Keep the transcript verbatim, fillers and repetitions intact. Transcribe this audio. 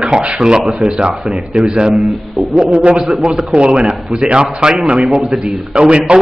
Cosh for a lot of the first half, wasn't it? There was um, what, what was the what was the call that went up? Was it half time? I mean, what was the deal? Owen.